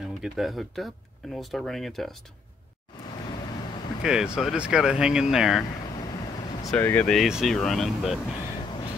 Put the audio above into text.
And we'll get that hooked up and we'll start running a test. Okay, so I just gotta hang in there. Sorry I got the AC running, but